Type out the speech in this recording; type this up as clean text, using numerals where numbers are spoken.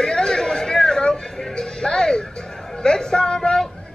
Yeah, that nigga was scared, bro. Hey, next time, bro.